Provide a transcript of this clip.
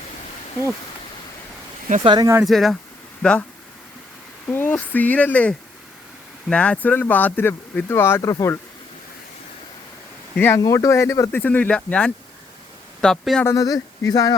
ഞാൻ സ്ഥലം കാണിച്ചു തരാം. ഇതാ, ഓ സീനല്ലേ, നാച്ചുറൽ ബാത്റൂം വിത്ത് വാട്ടർഫോൾ. ഇനി അങ്ങോട്ട് പോയാലും പ്രത്യേകിച്ചൊന്നുമില്ല. ഞാൻ തപ്പി നടന്നത് ഈ സാധനം.